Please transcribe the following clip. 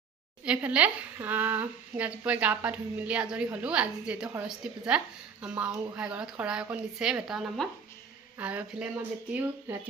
এইফালে ৰাতিপুৱাই গা পা ধুই মেলি আজৰি হ'লোঁ। আজি যিহেতু সৰস্বতী পূজা, মাও গোঁসাই ঘৰত শৰাই অকণ দিছে বেটাৰ নামত। আৰু এইফালে আমাৰ বেটীও ৰাতি।